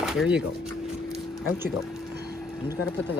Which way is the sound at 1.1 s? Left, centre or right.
Centre.